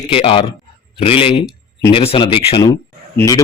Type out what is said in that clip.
KR relay నిరసన దీక్షను.